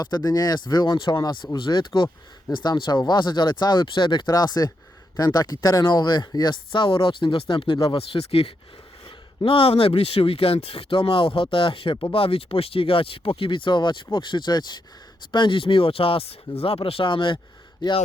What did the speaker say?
Wtedy nie jest wyłączona z użytku, więc tam trzeba uważać, ale cały przebieg trasy, ten taki terenowy, jest całoroczny, dostępny dla Was wszystkich. No a w najbliższy weekend, kto ma ochotę się pobawić, pościgać, pokibicować, pokrzyczeć, spędzić miło czas, zapraszamy. Ja